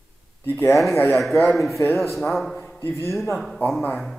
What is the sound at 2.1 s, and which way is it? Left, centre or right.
Speech, centre.